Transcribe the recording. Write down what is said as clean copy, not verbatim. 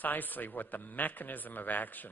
Precisely what the mechanism of action.